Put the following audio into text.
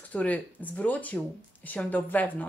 Który zwrócił się do wewnątrz.